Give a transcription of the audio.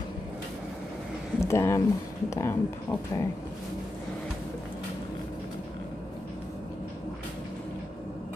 Damp, okay.